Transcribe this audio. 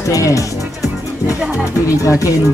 て栗田健。